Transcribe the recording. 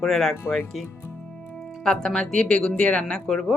করে রাখবো আর কি। পাবদা মাছ দিয়ে বেগুন দিয়ে রান্না করব।